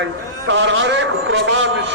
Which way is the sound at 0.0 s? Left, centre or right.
Right.